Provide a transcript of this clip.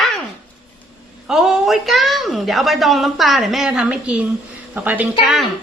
โอ้ยกั้ง เดี๋ยวเอาไปดองน้ำปลาเดี๋ยวแม่จะทำให้กิน ต่อไปเป็นกั้ง